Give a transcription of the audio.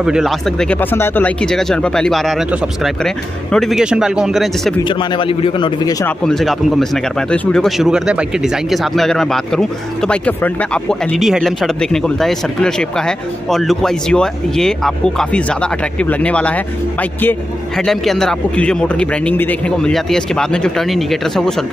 Video last तक देखें, पसंद आए तो लाइक कीजिएगा, चैनल पर पहली बार आ रहे हैं तो सब्सक्राइब करें, नोटिफिकेशन बेल को ऑन करें जिससे फ्यूचर में आने वाली वीडियो का नोटिफिकेशन आपको मिल सके, आप उनको मिस नहीं कर पाए। तो इस वीडियो को शुरू करते हैं। बाइक के डिजाइन के साथ में अगर मैं बात करूं तो बाइक के फ्रंट में आपको LED headlamp setup देखने को मिलता है, सर्कुलर शेप का है और लुक वाइज ये आपको काफ़ी ज़्यादा अट्रैक्टिव लगने वाला है। बाइक के हेडलैम्प के अंदर आपको QJ motor की ब्रांडिंग भी देखने को मिल जाती है। इसके बाद में जो टर्न इंडिकेटर्स है वो